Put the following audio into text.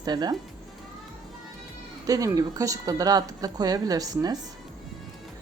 İstedim. Dediğim gibi kaşıkla da rahatlıkla koyabilirsiniz.